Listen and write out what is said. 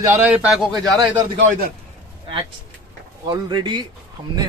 जा रहा है, ये पैक होके जा रहा है। इधर दिखाओ, इधर ऑलरेडी हमने।